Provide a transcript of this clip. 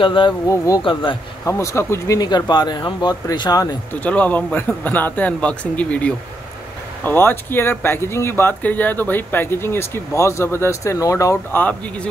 कर रहा है, वो कर रहा है, हम उसका कुछ भी नहीं कर पा रहे हैं, हम बहुत परेशान हैं। तो चलो अब हम बनाते हैं अनबॉक्सिंग की वीडियो। वॉच की अगर पैकेजिंग की बात करी जाए तो भाई पैकेजिंग इसकी बहुत ज़बरदस्त है, नो डाउट। आप ये किसी